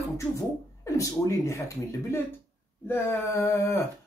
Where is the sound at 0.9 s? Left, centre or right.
Left.